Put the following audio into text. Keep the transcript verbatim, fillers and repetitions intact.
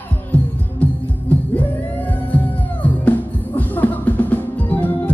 (no speech)